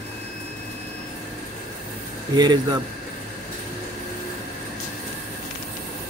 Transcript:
Here is the